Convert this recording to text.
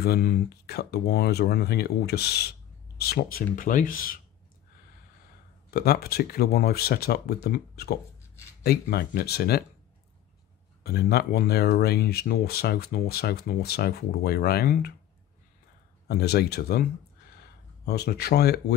Even cut the wires or anything, it all just slots in place. But that particular one I've set up with them, it's got 8 magnets in it, and in that one they're arranged north, south, north, south, north, south all the way round, and there's 8 of them. I was going to try it